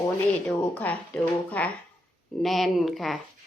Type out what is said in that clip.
นี่ดูค่ะ ดูค่ะ แน่นค่ะ